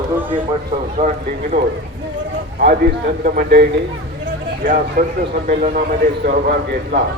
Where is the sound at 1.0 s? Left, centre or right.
Right.